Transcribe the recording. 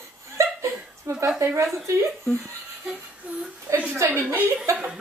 It's my birthday present to you. Entertaining me.